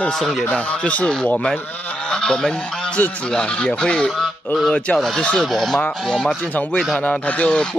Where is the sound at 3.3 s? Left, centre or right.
Centre.